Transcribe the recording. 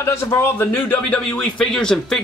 That does it for all the new WWE figures and fig